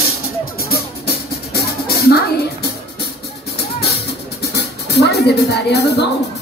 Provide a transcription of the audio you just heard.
Mommy, why does everybody have a bone?